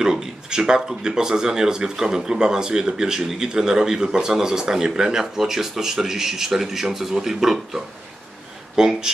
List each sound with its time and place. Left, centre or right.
0.0 s speech: centre